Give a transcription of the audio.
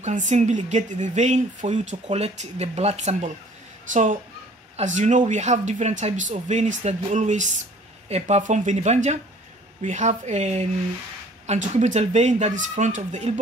Can simply get the vein for you to collect the blood sample. So as you know, we have different types of veins that we always perform venipuncture. We have an antecubital vein that is front of the elbow.